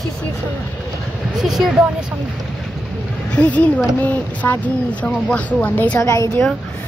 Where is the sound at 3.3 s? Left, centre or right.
Centre.